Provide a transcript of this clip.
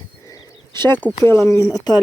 Ще купила мені Наталя.